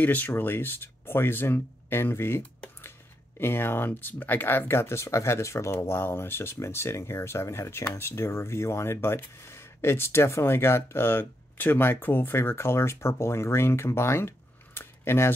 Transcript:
Latest released, Poison Envy. And I've got this, I've had this for a little while and it's just been sitting here, so I haven't had a chance to do a review on it, but it's definitely got two of my cool favorite colors, purple and green combined. And as